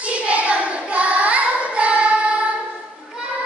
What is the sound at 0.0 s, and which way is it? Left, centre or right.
Child singing, right.